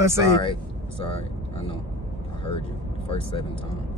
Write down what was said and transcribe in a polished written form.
Sorry, I know. I heard you the first 7 times.